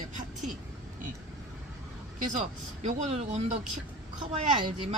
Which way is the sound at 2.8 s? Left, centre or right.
Right.